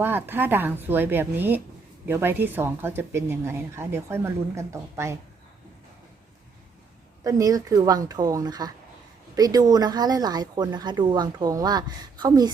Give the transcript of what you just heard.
ว่าถ้าด่างสวยแบบนี้ เดี๋ยวใบที่สองเขาจะเป็นยังไงนะคะ เดี๋ยวค่อยมาลุ้นกันต่อไป ต้นนี้ก็คือวังทองนะคะ ไปดูนะคะหลายๆคนนะคะ ดูวังทองว่าเขามี